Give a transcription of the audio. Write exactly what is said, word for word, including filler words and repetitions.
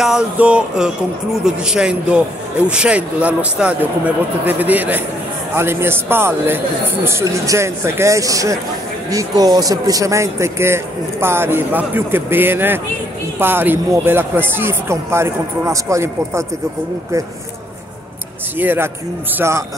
Caldo, eh, concludo dicendo e uscendo dallo stadio, come potete vedere alle mie spalle, il flusso di gente che esce, dico semplicemente che un pari va più che bene, un pari muove la classifica, un pari contro una squadra importante che comunque si era chiusa.